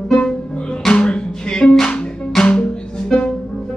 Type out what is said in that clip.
Oh, this one crazy. Can't beat that. Crazy.